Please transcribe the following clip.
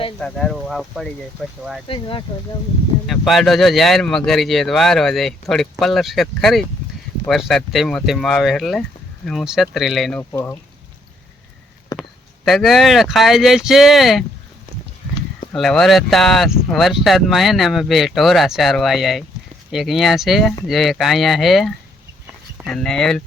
દારૂ હાવ પડી જાય પછી વાત. પછી વાટવા જવું. પાડો જો જાહેરમાં ગરી જાય તો વારવા જાય, થોડીક પલરશે તો ખરી. વરસાદ ધીમો ધીમો આવે એટલે હું છત્રી લઈને ઊભો હોઉં. તગડ ખાઈ જાય છે. એટલે વરસતા વરસાદમાં હે ને અમે બે ઢોરા ચારવા આયા. એક અહીંયા છે, જો એક અહીંયા છે અને.